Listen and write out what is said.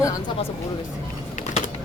안 사봐서 모르겠어.